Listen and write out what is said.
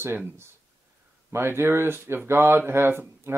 Sins. My dearest, if God hath